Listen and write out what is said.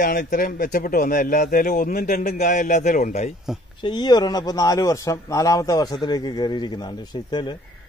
ആണ് ഇത്രയും മെച്ചപ്പെട്ട് വന്നത്. എല്ലാത്തേലും ഒന്നും രണ്ടും കായ എല്ലാത്തേലും ഉണ്ടായി. പക്ഷെ ഈ ഒരെണ്ണം ഇപ്പോൾ 4 വർഷം നാലാമത്തെ വർഷത്തിലേക്ക് കയറിയിരിക്കുന്നതാണ്. പക്ഷെ ഇതിൽ